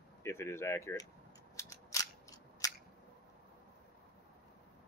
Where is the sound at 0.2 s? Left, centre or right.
Centre.